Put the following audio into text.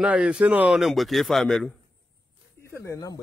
Na anyị si n'ọnụ mgbe ka ife a merụ. Ife mere na mgbede.